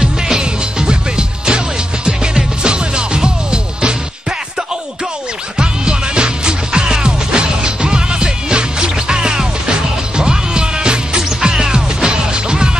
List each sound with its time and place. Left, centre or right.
0.0 s music: right
2.6 s music: right
5.6 s music: right
12.1 s music: right